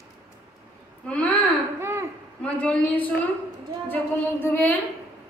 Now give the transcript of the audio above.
মামা, মা জল নিয়ে এসো, যখন মুখ ধুবে।